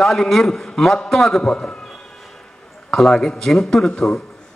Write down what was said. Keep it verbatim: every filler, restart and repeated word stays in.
గాలి, నీరు మొత్తం ఆగిపోతాయి. అలాగే జంతువులతో.